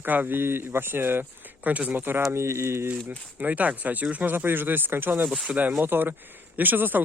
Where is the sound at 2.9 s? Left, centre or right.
Right.